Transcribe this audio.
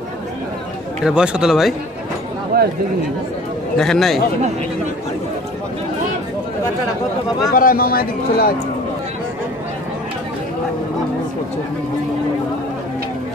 এটা বয়স কত হলো ভাই? দেখেন নাই? মামা এদিকে চলে।